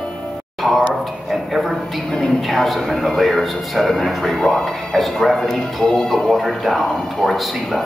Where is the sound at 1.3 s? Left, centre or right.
Centre.